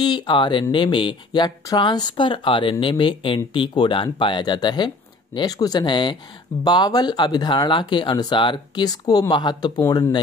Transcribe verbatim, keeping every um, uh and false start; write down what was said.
RNA में या transfer RNA में एंटीकोडॉन पाया जाता है। नेक्स्ट क्वेश्चन है, बावल अभिधारणा के अनुसार किसको महत्वपूर्ण